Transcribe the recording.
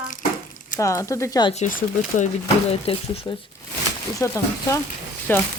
Так, то дитяче, щоб той відбілити, якщо щось. І що там, все? Все.